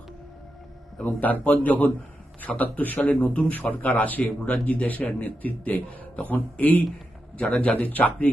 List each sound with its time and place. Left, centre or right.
1.2 s a man's voice: left
3.5 s a man's voice: left
4.2 s a man's voice: centre; by 6.8 s left
7.3 s a man's voice: left